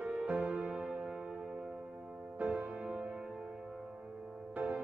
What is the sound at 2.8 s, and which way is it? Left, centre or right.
Music, centre.